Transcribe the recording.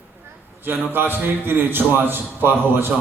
যেন কাছের দিনের ছোঁয়াচ পার হওয়া।